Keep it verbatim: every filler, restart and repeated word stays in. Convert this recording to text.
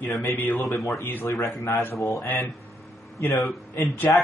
you know, maybe a little bit more easily recognizable. And, you know, and Jack.